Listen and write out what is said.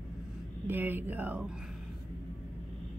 There you go.